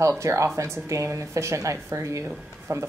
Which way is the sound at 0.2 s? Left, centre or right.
Right.